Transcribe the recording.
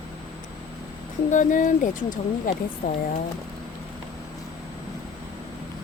큰 거는 대충 정리가 됐어요.